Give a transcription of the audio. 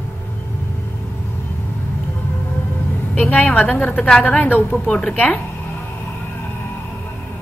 வெங்காயம் வதங்கிறதுக்காக தான் இந்த உப்பு போட்டிருக்கேன்.